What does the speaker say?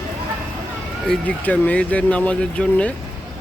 এই দিকটা মেয়েদের নামাজের জন্যে।